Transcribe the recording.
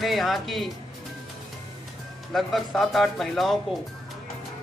यहाँ की लगभग 7-8 महिलाओं को।